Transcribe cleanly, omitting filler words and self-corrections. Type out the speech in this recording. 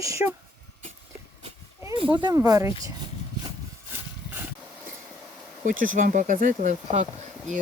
І будемо варити. Хочу ж вам показати лайфхак. І